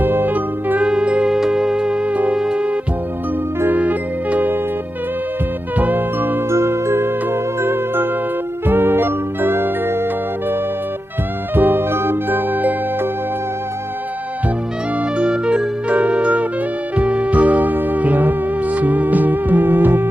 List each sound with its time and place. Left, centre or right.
0.0 s music: right
0.9 s music: centre
2.3 s music: centre
3.7 s music: right
5.7 s music: right
6.5 s music: right
11.5 s music: right
15.2 s music: centre; by 20.1 s right